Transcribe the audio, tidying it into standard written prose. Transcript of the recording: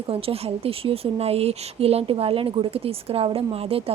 కొంచెం health issues ఉన్నాయి. ఇలాంటి వాళ్ళని గుడికి తీసుకురావడం మాదే.